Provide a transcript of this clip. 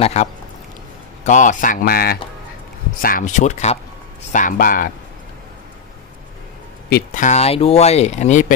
นะครับ ก็สั่งมา 3 ชุดครับ 3 บาท ปิดท้ายด้วยอันนี้เป็น